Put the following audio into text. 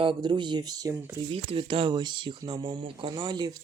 Так, друзі, всім привіт! Вітаю вас всіх на моєму каналі. В